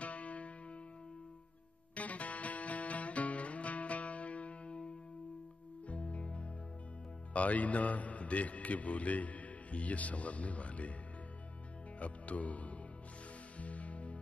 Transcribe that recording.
आईना देख के बोले ये संवरने वाले, अब तो।